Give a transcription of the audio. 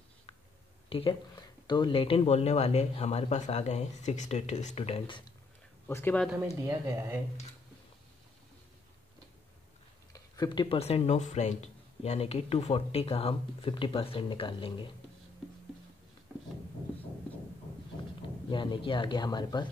ठीक है, तो लैटिन बोलने वाले हमारे पास आ गए हैं 60 स्टूडेंट्स। उसके बाद हमें दिया गया है 50% नो फ्रेंच, यानी कि 240 का हम 50% निकाल लेंगे, यानी कि आगे हमारे पास।